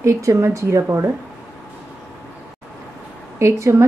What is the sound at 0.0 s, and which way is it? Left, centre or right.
Speech, right.